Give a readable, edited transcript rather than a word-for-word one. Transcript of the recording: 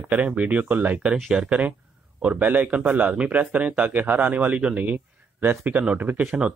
करें, वीडियो को लाइक करें, शेयर करें और बेल आइकन पर लाजमी प्रेस करें ताकि हर आने वाली जो नई रेसिपी का नोटिफिकेशन होता।